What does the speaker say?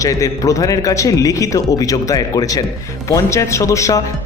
পঞ্চায়েতের প্রধানের কাছে লিখিত অভিযোগ দায়ের করেছেন। পঞ্চায়েত সদস্যা।